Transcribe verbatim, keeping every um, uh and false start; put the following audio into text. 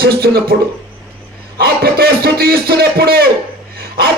చేస్తున్నప్పుడు, ఆత్మతో స్తుతిస్తున్నప్పుడు.